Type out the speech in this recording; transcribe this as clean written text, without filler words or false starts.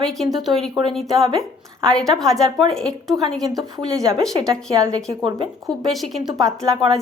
কিন্তু তৈরি করে নিতে হবে। আর এটা ভাজার পর একটুখানি কিন্তু ফুলে যাবে, সেটা খেয়াল রেখে করবেন। খুব বেশি কিন্তু পাতলা করা।